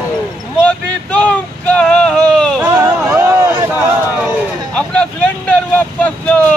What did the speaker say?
मोदी तुम कहाँ हो? अपना सिलेंडर वापस लो।